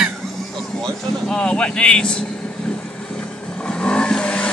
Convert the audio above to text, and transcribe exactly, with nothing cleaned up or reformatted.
Got quiet, isn't it? Oh, wet knees.